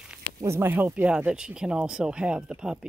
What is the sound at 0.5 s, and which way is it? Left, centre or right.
Speech, right.